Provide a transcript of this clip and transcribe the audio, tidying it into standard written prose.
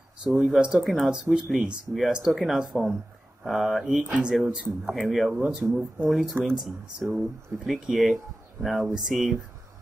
So if you are stocking out which place? We are stocking out from AE02, and we want to move only 20. So we click here, now we save.